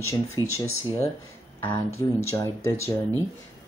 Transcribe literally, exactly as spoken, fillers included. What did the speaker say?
Features here and you enjoyed the journey.